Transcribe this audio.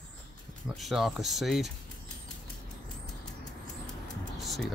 Much darker seed. See